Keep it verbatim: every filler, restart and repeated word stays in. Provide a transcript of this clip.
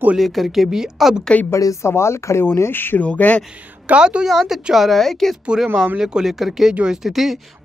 को लेकर के भी अब कई बड़े सवाल खड़े होने शुरू हो गए हैं। कहा तो यहाँ तक जा रहा है कि इस पूरे मामले को लेकर के जो स्थिति।